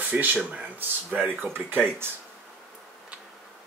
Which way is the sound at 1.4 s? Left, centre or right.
Right.